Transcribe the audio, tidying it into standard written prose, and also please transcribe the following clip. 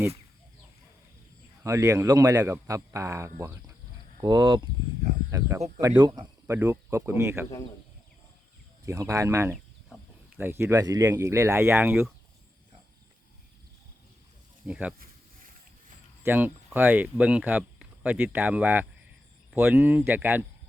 เขาเลี้ยงลงมาแล้วกับปลาปากบ่ กบ แล้วก็ปลาดุกปลาดุกกบก็มีครับ ที่เขาผ่านมาเนี่ย เราคิดว่าสิเลี้ยงอีกหลายๆอย่างอยู่ นี่ครับ จังค่อยเบิ่งครับ ค่อยติดตามว่า ผลจากการ